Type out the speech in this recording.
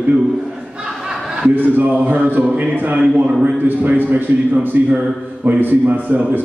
Do. This is all her, so anytime you want to rent this place, make sure you come see her or you see myself. It's